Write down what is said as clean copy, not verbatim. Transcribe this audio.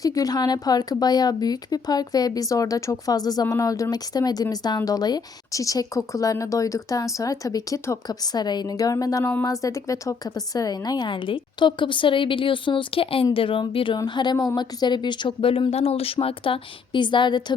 Ki Gülhane Parkı bayağı büyük bir park ve biz orada çok fazla zaman öldürmek istemediğimizden dolayı çiçek kokularına doyduktan sonra tabii ki Topkapı Sarayı'nı görmeden olmaz dedik ve Topkapı Sarayı'na geldik. Topkapı Sarayı biliyorsunuz ki Enderun, Birun, Harem olmak üzere birçok bölümden oluşmakta. Bizler de tabii